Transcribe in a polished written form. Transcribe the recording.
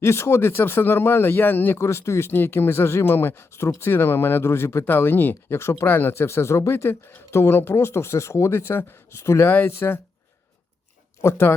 І сходиться все нормально. Я не користуюсь ніякими зажимами, струбцинами. Мене друзі питали. Ні, якщо правильно це все зробити, то воно просто все сходиться, стуляється. Отак.